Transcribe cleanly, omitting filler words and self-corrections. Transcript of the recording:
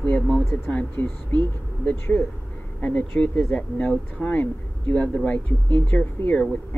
We have moments of time to speak the truth. And the truth is, at no time do you have the right to interfere with